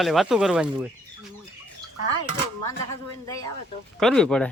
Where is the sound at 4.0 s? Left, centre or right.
Centre.